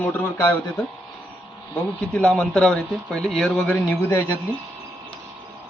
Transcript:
मोटरवर काय होते तर बघू किती लांब अंतरावर येते. पहिले एअर वगैरे निघू द्या याच्यातली.